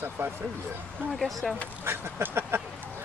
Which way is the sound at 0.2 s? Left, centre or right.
Right.